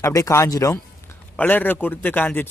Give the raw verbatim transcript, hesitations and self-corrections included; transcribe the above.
அப்படியே காஞ்சிடும். வளர்கிற குருத்து காஞ்சிடுச்சு.